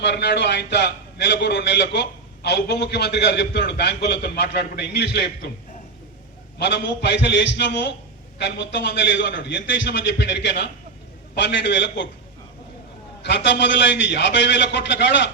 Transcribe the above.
మర్నాడు ఆయన నెలకు 2 నెలలకు ఆ ఉప ముఖ్యమంత్రి గారు చెప్తున్నాడు, బ్యాంకులతో మాట్లాడుకుంటే ఇంగ్లీష్లో చెప్తున్నాడు, మనము పైసలు వేసినాము కానీ మొత్తం అందలేదు అన్నాడు. ఎంత వేసినామని చెప్పిండు ఎరికేనా? 12,000 కోట్లు. కథ మొదలైంది 50,000 కోట్ల కాడ.